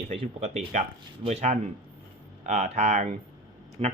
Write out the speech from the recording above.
ใส่ชุดปกติกับเวอร์ชั่น ทาง นัก